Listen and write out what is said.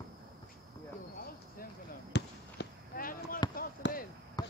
Yeah. Yo, how is Sam gonna? Hey, I didn't want to toss it in.